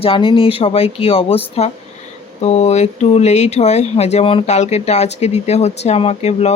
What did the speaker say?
জানেনই সবাই কি অবস্থা, তো একটু লেট হয়, যেমন কালকেরটা আজকে দিতে হচ্ছে আমাকে ব্লগ।